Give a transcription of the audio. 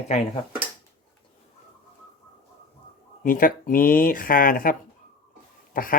ไก่นะครับ มีข่านะครับ ตะไคร้